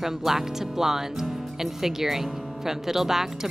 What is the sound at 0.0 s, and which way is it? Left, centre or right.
Speech, centre.